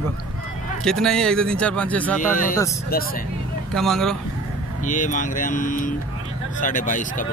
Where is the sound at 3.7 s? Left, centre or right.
Centre.